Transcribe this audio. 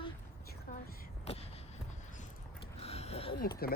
Çıkar. O muhtemel.